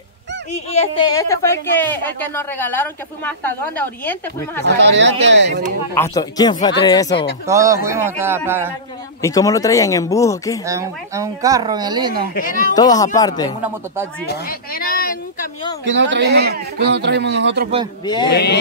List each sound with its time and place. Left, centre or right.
0.7 s a woman's voice: centre
4.6 s speech: right
5.9 s speech: centre
7.4 s speech: centre
9.2 s speech: centre
10.6 s speech: centre
12.4 s speech: left
12.7 s speech: centre
14.2 s a woman's voice: left
15.8 s speech: right
18.0 s speech: centre
18.3 s speech: left